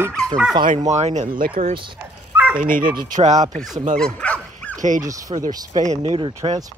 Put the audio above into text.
From Fine Wine and Liquors. They needed a trap and some other cages for their spay and neuter transport.